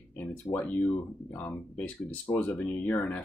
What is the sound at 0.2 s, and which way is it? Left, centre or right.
Speech, left.